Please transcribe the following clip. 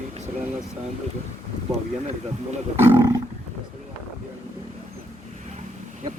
सगळ्यांना सांगतो, भाऊ येणार आहेत आज मुलाखत. सगळं आनंदी आनंद.